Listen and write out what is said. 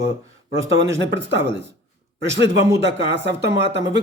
Просто вони ж не представились. Прийшли два мудака з автоматами. Ви.